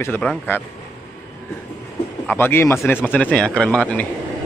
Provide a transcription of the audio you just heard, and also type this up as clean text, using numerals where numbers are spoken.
Sudah berangkat. Apalagi masinis-masinisnya ya, keren banget ini.